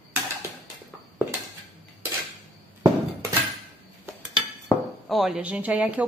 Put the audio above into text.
Olha, gente, aí aqui eu